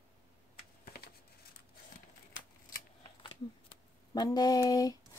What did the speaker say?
Monday.